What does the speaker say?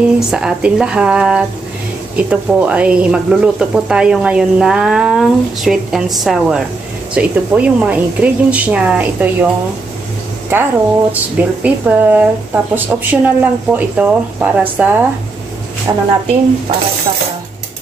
Sa atin lahat. Ito po ay magluluto po tayo ngayon ng sweet and sour. So ito po yung mga ingredients niya. Ito yung carrots, bell pepper, tapos optional lang po ito para sa ano natin, para sa